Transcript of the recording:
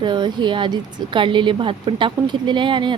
हे आधीच काढलेले भात पण टाकून घेतलेले आहे आणि.